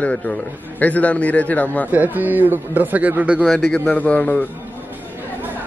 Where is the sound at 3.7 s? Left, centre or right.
Centre.